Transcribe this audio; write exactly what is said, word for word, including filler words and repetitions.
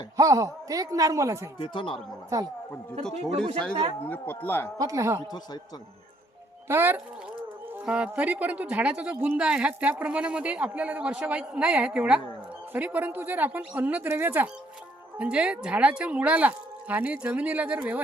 हो हो ते एक नॉर्मल आहे. तिथं नॉर्मल आहे. चालेल. पण जिथं थोडी तुम्ही बघू शकता. साईज म्हणजे पतला आहे, पतला हा. तिथं साईज चांगली आहे. तर अ, तरी परंतु झाडाचा जो बुंदा आहे हा त्या प्रमाणामध्ये आपल्याला वर्षवाईज नाही आहे तेवढा. नाही. तरी परंतु जर आपण अन्नद्रव्याचा म्हणजे झाडाच्या मुळाला आणि जमिनीला जर व्यवस्थित.